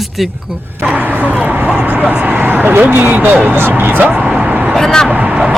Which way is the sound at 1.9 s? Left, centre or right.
Right.